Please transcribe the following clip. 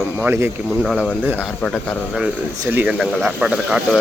மாளிகைக்கு முன்னால் வந்து ஆர்ப்பாட்டக்காரர்கள் செல்லி தங்கள் ஆர்ப்பாட்டத்தை.